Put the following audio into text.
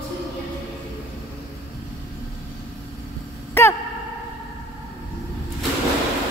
Go.